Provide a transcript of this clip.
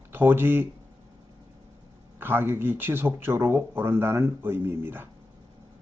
토지 가격이 지속적으로 오른다는 의미입니다.